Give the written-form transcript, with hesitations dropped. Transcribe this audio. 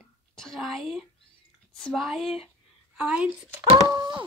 3, 2, 1. Oh!